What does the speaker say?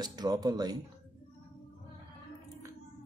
Just drop a line.